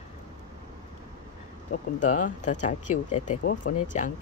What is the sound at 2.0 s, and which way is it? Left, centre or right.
Speech, left.